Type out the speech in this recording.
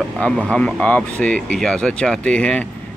अब हम आपसे इजाज़त चाहते हैं।